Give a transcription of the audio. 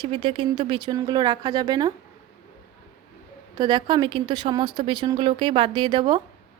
রেসিপিতে কিন্তু বিচুনগুলো রাখা যাবে না। তো দেখো আমি কিন্তু সমস্ত বিচুনগুলোকেই বাদ দিয়ে দেবো।